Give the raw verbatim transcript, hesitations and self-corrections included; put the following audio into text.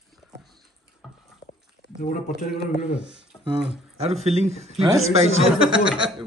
ଗୋଟେ ପଚାରି ଗଲେ ଭିଡ଼ିଓ। ହଁ, ଆର ଫିଲିଂ ସ୍ପାଇସି।